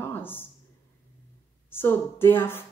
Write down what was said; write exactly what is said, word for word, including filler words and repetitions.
Us. So they have.